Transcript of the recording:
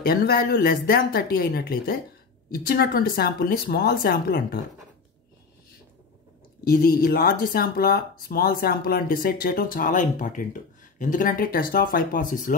N value less than 30 అయినట్లయితే ఇచ్చినటువంటి శాంపుల్ని small sample అంటారు. ఇది ఈ లార్జ్ శాంపులా స్మాల్ శాంపుల్ అని డిసైడ్ చేయడం చాలా ఇంపార్టెంట్. ఎందుకంటే టెస్ట్ ఆఫ్ హైపోథసిస్లో.